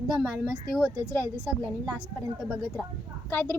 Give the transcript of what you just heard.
धमाल मस्ती होतच राहील, तर सगळ्यांनी लास्टपर्यंत बघत राहा. काहीतरी.